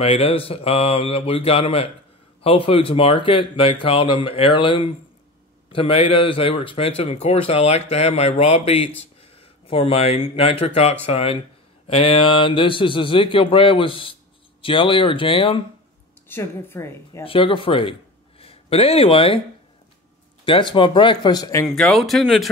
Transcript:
Tomatoes. We got them at Whole Foods Market. They called them heirloom tomatoes. They were expensive. Of course, I like to have my raw beets for my nitric oxide. And this is Ezekiel bread with jelly or jam. Sugar-free, yeah. Sugar-free. But anyway, that's my breakfast. And go to